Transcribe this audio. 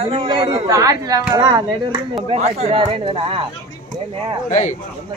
ஏய்.